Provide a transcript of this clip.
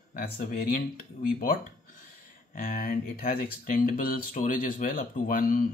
That's the variant we bought, and it has extendable storage as well, up to 1